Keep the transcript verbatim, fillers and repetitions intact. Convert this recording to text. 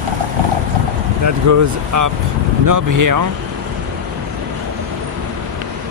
That goes up Nob Hill.